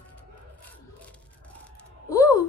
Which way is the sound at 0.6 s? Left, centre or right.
Centre.